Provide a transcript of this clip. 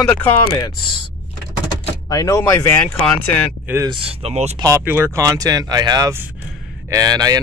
In the comments, I know my van content is the most popular content I have, and I